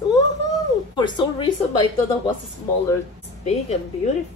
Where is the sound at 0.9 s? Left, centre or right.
Centre.